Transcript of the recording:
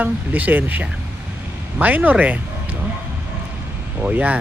Lisensya. Minor eh. No? O yan.